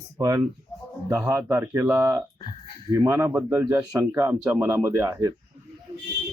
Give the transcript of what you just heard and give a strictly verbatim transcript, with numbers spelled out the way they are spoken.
पण दहा तारखेला विमानाबद्दल ज्या शंका आमच्या मनामध्ये आहेत.